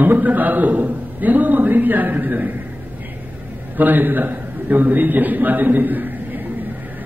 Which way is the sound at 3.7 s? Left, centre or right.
Right.